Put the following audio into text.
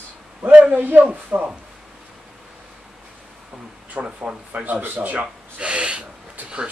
Where are you from? I'm trying to find the Facebook chat. Sorry. To Chris.